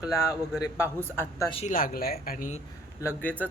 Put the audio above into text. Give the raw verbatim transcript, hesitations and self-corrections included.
ला वगैरे पाऊस आत्ताशी लागलाय आणि लगेचच.